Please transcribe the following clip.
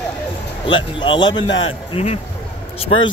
11-9. Mm-hmm. Spurs.